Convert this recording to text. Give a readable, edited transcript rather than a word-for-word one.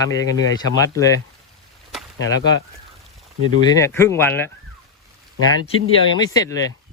ทำเองเหนื่อยชะมัดเลย เนี่ยแล้วก็ นี่ดูที่เนี่ยครึ่งวันแล้ว งานชิ้นเดียวยังไม่เสร็จเลย